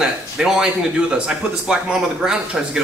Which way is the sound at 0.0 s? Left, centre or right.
Centre.